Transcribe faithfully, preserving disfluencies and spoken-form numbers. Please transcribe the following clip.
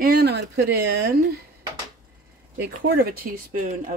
And I'm gonna put in a quarter of a teaspoon of